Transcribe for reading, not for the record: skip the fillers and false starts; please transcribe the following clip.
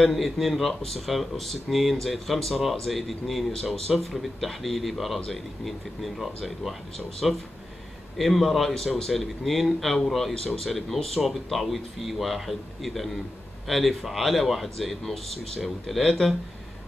2 راء أس 2 زائد 5 راء زائد 2 يساوي 0، بالتحليل يبقى راء زائد 2 في 2 راء زائد 1 يساوي 0، إما راء يساوي سالب 2 أو راء يساوي سالب نص، وبالتعويض في 1، إذا ألف على 1 زائد نص يساوي 3.